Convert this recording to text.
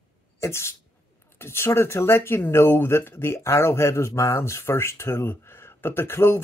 It's sort of to let you know that the arrowhead was man's first tool, but the clover